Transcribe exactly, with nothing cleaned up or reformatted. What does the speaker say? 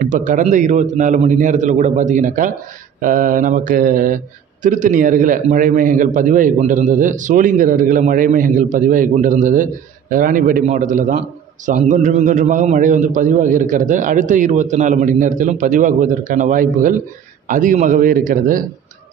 இப்போ கடந்த இருபத்தி நாலு மணி நேரத்தில் கூட பார்த்திங்கனாக்கா நமக்கு திருத்தணி அருகில் மழை மேகங்கள் பதிவாகி கொண்டிருந்தது. சோளிங்கர் அருகில் மழை மேகங்கள் பதிவாகி கொண்டிருந்தது ராணிப்பேட்டை மாவட்டத்தில் தான். ஸோ அங்கொன்றும் இங்கொன்றுமாக மழை வந்து பதிவாகி இருக்கிறது. அடுத்த இருபத்தி நாலு மணி நேரத்திலும் பதிவாகுவதற்கான வாய்ப்புகள் அதிகமாகவே இருக்கிறது.